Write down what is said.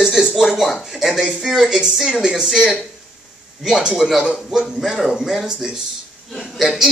This, 41. And they feared exceedingly and said one to another, what manner of man is this, that